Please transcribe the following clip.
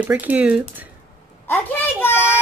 Super cute. Okay, guys.